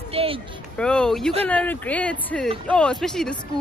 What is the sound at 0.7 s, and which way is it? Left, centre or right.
A woman's voice, centre.